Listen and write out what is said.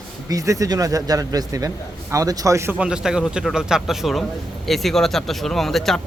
বিজনেসের জন্য যারা ড্রেস নেবেন, আমাদের 650 টাকার হচ্ছে টোটাল চারটা শোরুম, এসি করা চারটা শোরুম, আমাদের চারটা।